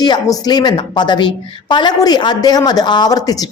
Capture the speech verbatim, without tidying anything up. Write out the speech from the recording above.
മുസ്ലിം എന്ന പദവി. പലകുറി അദ്ദേഹം അത് ആവർത്തിച്ചിട്ടുണ്ട്.